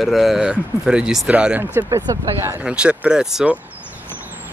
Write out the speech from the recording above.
Per registrare. Non c'è prezzo a pagare. Non c'è prezzo.